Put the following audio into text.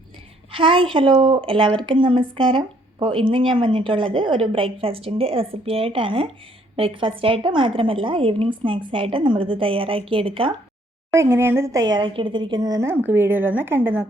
Hi, hello, എല്ലാവർക്കും നമസ്കാരം. അപ്പോൾ ഇന്ന് ഞാൻ വന്നിട്ടുള്ളത് ഒരു ബ്രേക്ക്ഫാസ്റ്റിന്റെ റെസിപ്പിയായിട്ടാണ്. ബ്രേക്ക്ഫാസ്റ്റായിട്ട് മാത്രമല്ല, ഈവനിങ് സ്നാക്സായിട്ട് നമുക്കിത് തയ്യാറാക്കിയെടുക്കാം. അപ്പോൾ എങ്ങനെയാണ് ഇത് തയ്യാറാക്കിയെടുത്തിരിക്കുന്നതെന്ന് നമുക്ക് വീഡിയോയിലൊന്ന് കണ്ടു നോക്കാം.